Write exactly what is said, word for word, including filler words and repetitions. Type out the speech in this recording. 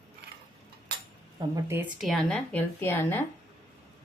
ரொம்ப டேஸ்டியான ஹெல்த்தியான.